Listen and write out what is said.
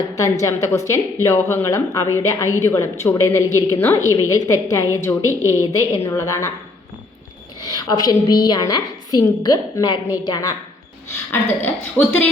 65-ാമത്തെ question, ലോഹങ്ങളും അവയുടെ അയിരുകളും ചുവടെ നൽകിയിരിക്കുന്നു. ഇവയിൽ തെറ്റായ ജോഡി ഏത് എന്നുള്ളതാണ്. ഓപ്ഷൻ ബി ആണ്, സിങ്ക് മാഗ്നേറ്റ് ആണ്. അടുത്തത്,